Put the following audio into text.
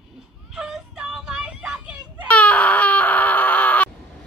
Who stole my sucking?